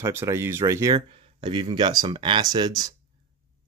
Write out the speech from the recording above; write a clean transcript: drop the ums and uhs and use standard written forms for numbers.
Types that I use right here. I've even got some acids.